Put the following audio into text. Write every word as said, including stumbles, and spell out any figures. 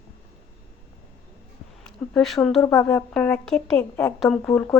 বেশ সুন্দরভাবে আপনারা কেটে একদম গোল করে।